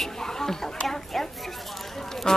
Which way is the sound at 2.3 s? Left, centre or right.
Centre.